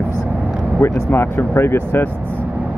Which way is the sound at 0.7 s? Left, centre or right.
Left.